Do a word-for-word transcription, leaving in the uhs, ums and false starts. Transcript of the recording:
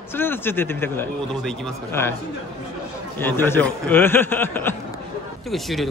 それだとちょっとやってみたくない。王道でいきますか。はい。やってみましょう。ということで終了。